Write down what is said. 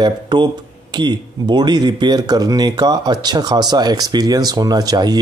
Laptop की body repair करने का अच्छा खासा एक्सपीरियंस होना चाहिए।